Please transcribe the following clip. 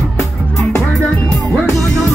Where then, where man.